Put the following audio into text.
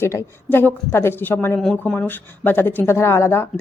এটাই। যাই হোক, তাদের যেসব মানে মূর্খ মানুষ বা যাদের চিন্তাধারা আলাদা।